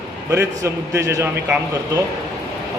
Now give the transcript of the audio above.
बरेच मुद्दे ज्याच्यावर आम्ही काम करतो.